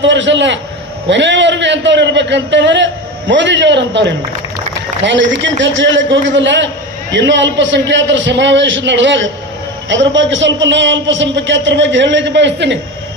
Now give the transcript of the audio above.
ವರ್ಷ ಅಲ್ಲ, ಕೊನೆಯವರೆಗೂ ಎಂಥವ್ರು ಇರ್ಬೇಕಂತಂದ್ರೆ ಮೋದಿಜಿಯವ್ರು ಅಂಥವ್ರು ಇರ್ಬೇಕು. ನಾನು ಇದಕ್ಕಿಂತ ಹೆಚ್ಚು ಹೇಳಲಿಕ್ಕೆ ಹೋಗಿದಿಲ್ಲ. ಇನ್ನೂ ಅಲ್ಪಸಂಖ್ಯಾತರ ಸಮಾವೇಶ ನಡೆದಾಗ ಅದ್ರ ಬಗ್ಗೆ ಸ್ವಲ್ಪ ನಾ ಅಲ್ಪಸಂಖ್ಯಾತರ ಬಗ್ಗೆ ಹೇಳಲಿಕ್ಕೆ ಬಯಸ್ತೀನಿ.